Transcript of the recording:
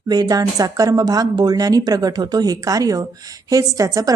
वेदांचा कर्मभाग बोलण्याने प्रगट होतो. हे कार्य हेच त्याचं.